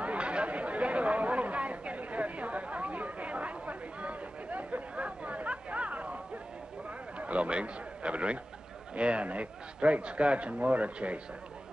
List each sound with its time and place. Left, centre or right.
0.0 s chatter: right
7.2 s a man's voice: right